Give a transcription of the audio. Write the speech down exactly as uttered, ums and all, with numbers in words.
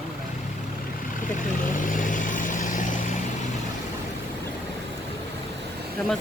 Bir de şöyle. Ramazan.